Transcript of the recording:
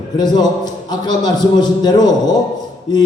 그래서 아까 말씀하신 대로 이